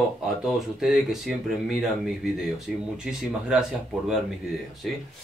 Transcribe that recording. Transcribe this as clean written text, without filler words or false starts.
A todos ustedes que siempre miran mis videos, ¿sí? Muchísimas gracias por ver mis videos, ¿sí?